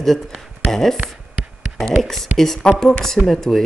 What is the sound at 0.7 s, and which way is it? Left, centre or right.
Speech, centre.